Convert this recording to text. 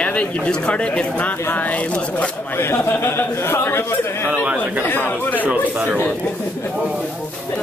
Have it, you discard it. If not, I lose a card from my hand. Otherwise, I could have probably chose a better one.